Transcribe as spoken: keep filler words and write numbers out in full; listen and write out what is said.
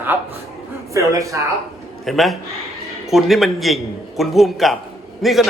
ครับ fail เลยครับ เห็นไหม คุณนี่มันหยิ่ง คุณภูมิกับ นี่ก็